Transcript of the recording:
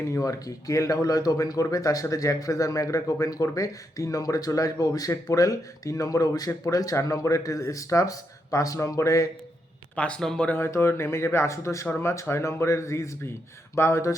নিও আর কি। কেএল রাহুল হয়তো ওপেন করবে, তার সাথে Jack Fraser McGurk open করবে। 3 নম্বরে চলে আসবে অভিষেক পোড়েল, 3 নম্বরে অভিষেক পোড়েল, 4 নম্বরে স্টাবস, 5 নম্বরে হয়তো নেমে যাবে আশুতোষ শর্মা, 6 নম্বরে রিজভি বা হয়তো।